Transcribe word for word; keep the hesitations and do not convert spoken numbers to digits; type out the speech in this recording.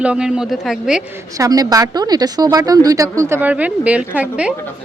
Long এর মধ্যে থাকবে, সামনে বাটন, এটা শো বাটন, দুইটা খুলতে পারবেন, বেল্ট থাকবে।